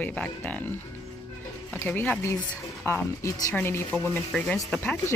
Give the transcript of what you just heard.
Way back then. Okay, we have these Eternity for Women fragrance. The packaging.